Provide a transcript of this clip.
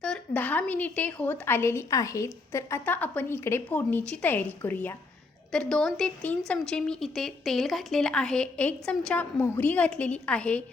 तर 10 मिनिटे होत आलेली आहेत. तर आता आपण इकडे फोडणीची तयारी करूया. तर 2 ते 3 चमचे मी इथे तेल घातलेलं आहे, 1 चमचा मोहरी घातलेली आहे.